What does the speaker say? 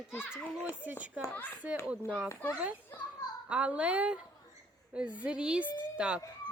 Якість волоссячка, все однакове, але зріст так.